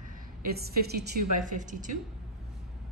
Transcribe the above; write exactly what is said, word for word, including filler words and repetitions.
It's fifty-two by fifty-two.